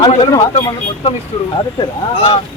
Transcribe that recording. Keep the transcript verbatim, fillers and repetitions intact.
మొత్తం మొత్తం ఇస్తారు.